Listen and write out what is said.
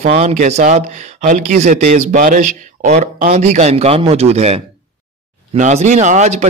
तूफान के साथ हल्की से तेज़ बारिश और आंधी का इम्कान मौजूद है। नाज़रीन, आज।